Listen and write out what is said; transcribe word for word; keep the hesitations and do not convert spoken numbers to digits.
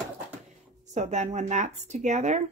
So then when that's together,